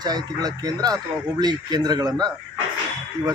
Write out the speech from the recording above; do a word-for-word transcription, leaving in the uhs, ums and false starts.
ಪಂಚಾಯಿತಿಗಳ ಕೇಂದ್ರ ಅಥವಾ ಹೋಬಳಿ ಕೇಂದ್ರಗಳನ್ನು. ಇವತ್ತು.